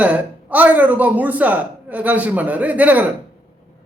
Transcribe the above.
1000 ரூபாய் முழுசாக கலெக்ஷன் பண்ணார் தினகரன்.